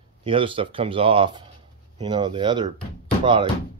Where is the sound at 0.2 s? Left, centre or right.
Centre.